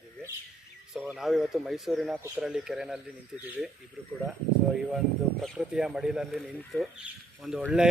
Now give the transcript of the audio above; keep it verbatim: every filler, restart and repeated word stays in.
So ನಾವಿವತ್ತು ಮೈಸೂರಿನ ಕುಕ್ಕರಹಳ್ಳಿ ಕೆರೆನಲ್ಲಿ ನಿಂತಿದ್ದೀವಿ ಇಬ್ಬರು ಕೂಡ. ಸೊ ಈ ಒಂದು ಪ್ರಕೃತಿಯ ಮಡಿಲಲ್ಲಿ ನಿಂತು ಒಂದು ಒಳ್ಳೆಯ.